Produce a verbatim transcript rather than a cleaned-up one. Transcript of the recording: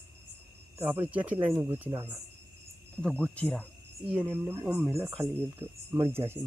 તો આપણે ક્યાંથી લઈને ગોતી ના? તો ગુચીરા. ઈ એને એમને ઓમ મેલે ખાલી, એમ તો મળી જશે.